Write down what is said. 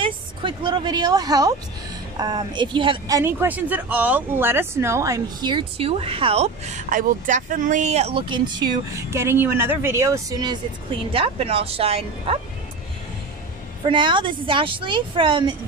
This quick little video helps. If you have any questions at all, let us know. I'm here to help. I will definitely look into getting you another video as soon as it's cleaned up and all shined up. For now, this is Ashley from